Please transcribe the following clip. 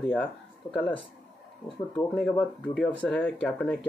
दिया तो कलस उसमें टोकने के बाद ड्यूटी ऑफिसर है, कैप्टन है।